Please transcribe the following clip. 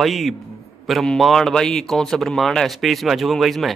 भाई ब्रह्मांड, भाई कौन सा ब्रह्मांड है, स्पेस में आ चुका हूँ गाइस मैं।